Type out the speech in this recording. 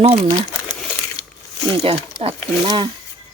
นมนะ นี่จ้ะ ตัดขึ้นมา